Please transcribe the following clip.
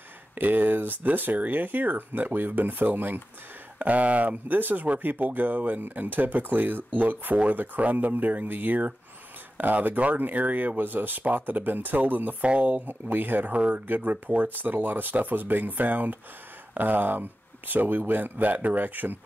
Is this area here that we've been filming. This is where people go and typically look for the corundum during the year. The garden area was a spot that had been tilled in the fall. We had heard good reports that a lot of stuff was being found, so we went that direction.